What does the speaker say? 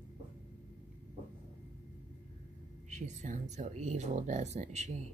She sounds so evil, doesn't she?